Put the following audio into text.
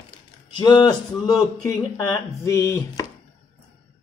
Just looking at the